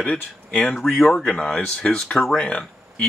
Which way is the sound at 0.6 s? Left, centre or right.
Centre.